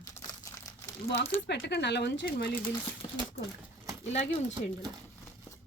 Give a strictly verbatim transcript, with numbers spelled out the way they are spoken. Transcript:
Boxes పెట్టకండి, అలా ఉంచండి. మళ్ళీ బిల్స్ చూసుకోండి, ఇలాగే ఉంచేయండి ఇలా.